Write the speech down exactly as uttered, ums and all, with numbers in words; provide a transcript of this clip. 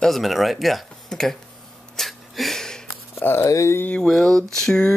That was a minute, right? Yeah. Okay. I will choose.